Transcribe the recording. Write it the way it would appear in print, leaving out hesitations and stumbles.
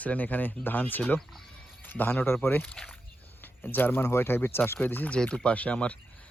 ছিলেন এখানে ধান ছিল, ধান ওঠার পরে German white hybrid চাষ করে দিয়েছি। যেহেতু পাশে আমার